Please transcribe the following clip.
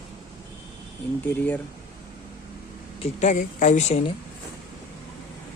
Interior ठीकठाक आहे, काही विषय नाही.